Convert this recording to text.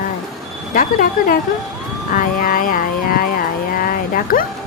ডাকো ডাকো ডাকো, আয় আয় আয় আয় আয় আয়, ডাকো।